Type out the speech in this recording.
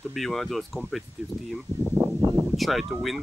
To be one of those competitive teams who try to win.